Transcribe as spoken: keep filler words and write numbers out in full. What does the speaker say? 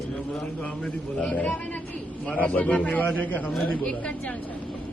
અને આ બધું એવા છે કે સામેથી બોલાવે. એક જ જણ છે.